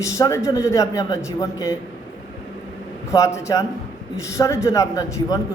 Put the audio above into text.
ঈশ্বরের জন্য যদি আপনি আপনার জীবনকে খোয়াতে চান, ঈশ্বরের জন্য আপনার জীবনকে।